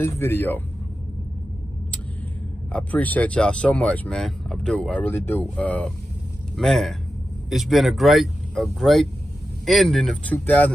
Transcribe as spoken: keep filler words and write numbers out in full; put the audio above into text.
This video. I appreciate y'all so much, man. I do. I really do. Uh, man, it's been a great, a great ending of two thousand.